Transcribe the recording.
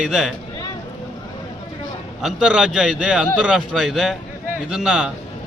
ಇದೆ, ಅಂತಾರಾಜ್ಯ ಇದೆ, ಅಂತಾರಾಷ್ಟ್ರ ಇದೆ. ಇದನ್ನು.